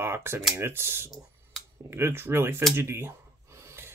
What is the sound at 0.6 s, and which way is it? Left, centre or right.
Speech, right.